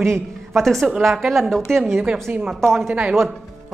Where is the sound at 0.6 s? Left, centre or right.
Centre.